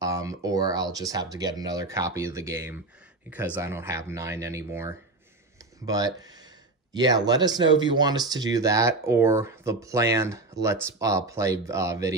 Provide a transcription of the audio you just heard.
Or I'll just have to get another copy of the game because I don't have 9 anymore. But yeah, let us know if you want us to do that or the planned Let's Play video.